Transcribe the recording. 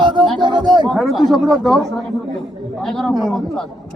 200 ফেরত দাও। 1150।